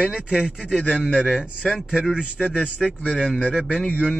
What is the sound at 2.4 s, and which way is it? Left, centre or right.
Speech, centre.